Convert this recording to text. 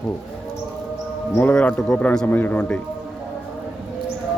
మూల విరాట్ గోపురానికి సంబంధించినటువంటి.